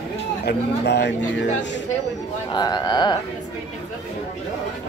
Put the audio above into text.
And 9 years.